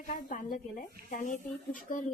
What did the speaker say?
काळात बांधलं गेलंय. त्याने ते पुष्कर.